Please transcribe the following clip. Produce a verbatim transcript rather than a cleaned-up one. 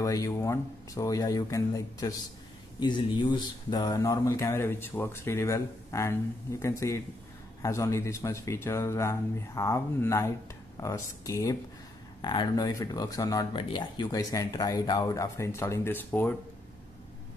You want. So yeah, you can like just easily use the normal camera, which works really well, and you can see it has only this much features. And we have night uh, scape. I don't know if it works or not, but yeah, you guys can try it out after installing this port.